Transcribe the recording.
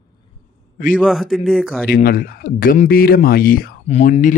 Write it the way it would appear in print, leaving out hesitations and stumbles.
വിവാഹത്തിന്റെ കാര്യങ്ങൾ ഗംഭീരമായി മുന്നിൽ.